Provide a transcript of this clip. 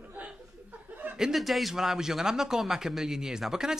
In the days when I was young, and I'm not going back a million years now, but can I